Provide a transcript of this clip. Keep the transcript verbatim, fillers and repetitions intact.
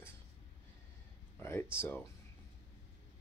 All right, so.